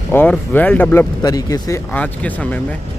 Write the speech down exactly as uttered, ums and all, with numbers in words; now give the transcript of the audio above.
और well developed तरीके से आज के समय में।